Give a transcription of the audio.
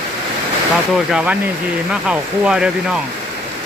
บ่าวโสดกับวันนี้สิมาเข้าครัวเด้อพี่น้อง